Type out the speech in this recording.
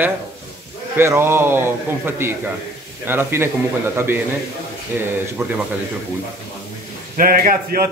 Però con fatica. Alla fine comunque è andata bene e ci portiamo a casa i 3 punti. Dai ragazzi,